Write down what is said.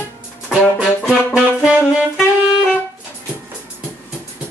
(no speech)